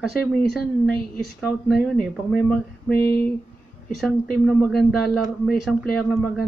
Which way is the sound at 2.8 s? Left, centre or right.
Left.